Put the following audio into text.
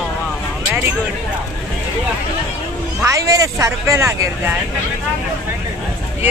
वाह, very good. भाई मेरे सर पे ना गिर जाए। ये।